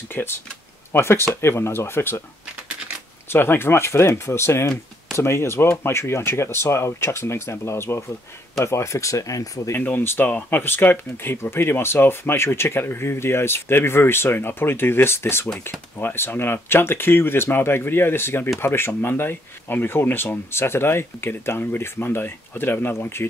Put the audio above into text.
Kits. iFixit, everyone knows iFixit. So thank you very much for them, for sending them to me as well. Make sure you go and check out the site. I'll chuck some links down below as well for both iFixit and for the Andonstar microscope. I keep repeating myself. Make sure you check out the review videos. They'll be very soon. I'll probably do this this week. Alright, so I'm going to jump the queue with this mailbag video. This is going to be published on Monday. I'm recording this on Saturday. Get it done and ready for Monday. I did have another one queued.